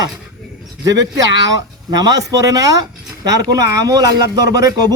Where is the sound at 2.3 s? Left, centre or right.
Right.